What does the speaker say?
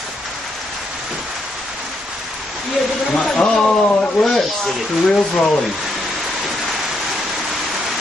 Oh, it works. The wheel's rolling.